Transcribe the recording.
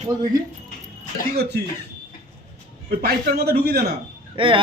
ওই দেখি। কি করছিস? ওই পাইপটার মধ্যে ঢুকিয়ে দে না।